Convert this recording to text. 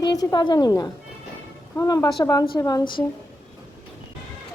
দিয়েছি তা জানি না। ভাবলাম বাসা বাঁধছে বাঁধছে।